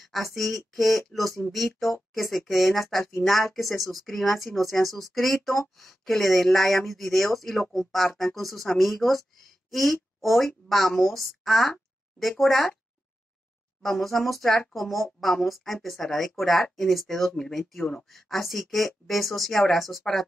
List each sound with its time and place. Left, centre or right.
0.3 s speech: centre
13.8 s speech: centre